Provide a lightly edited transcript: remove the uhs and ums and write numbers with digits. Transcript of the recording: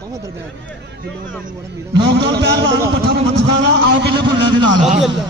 لاک ڈاؤن پہلوان پٹھا محمد سکھانا، آؤ کلے بھلاں دے نال۔